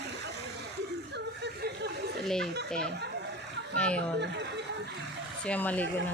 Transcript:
Sa Leyte. Ngayon, siya maligo na.